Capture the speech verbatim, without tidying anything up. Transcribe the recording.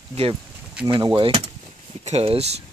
give went away because.